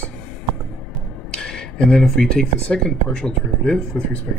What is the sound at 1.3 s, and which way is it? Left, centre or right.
Speech, centre.